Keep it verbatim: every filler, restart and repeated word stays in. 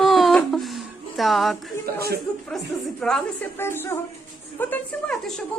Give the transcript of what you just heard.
Так. І ми ось тут просто зібралися першого потанцювати, щоб.